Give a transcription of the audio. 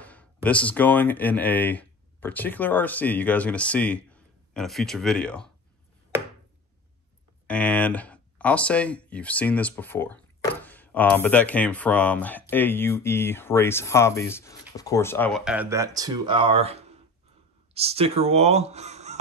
This is going in a particular RC you guys are gonna see in a future video. And I'll say you've seen this before. But that came from AUE Race Hobbies. Of course, I will add that to our sticker wall.